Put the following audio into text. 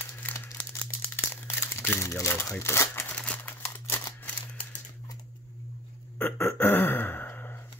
Green, yellow, hyper.